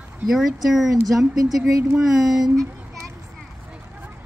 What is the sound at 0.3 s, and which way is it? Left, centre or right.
Speech, centre.